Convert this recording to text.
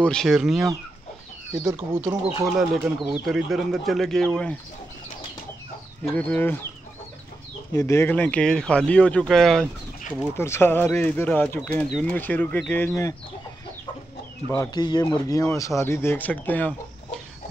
और शेरनियाँ इधर कबूतरों को खोला, लेकिन कबूतर इधर अंदर चले गए हुए हैं। इधर ये देख लें, केज खाली हो चुका है आज, कबूतर सारे इधर आ चुके हैं जूनियर शेरू के केज में। बाकी ये मुर्गियाँ सारी देख सकते हैं आप।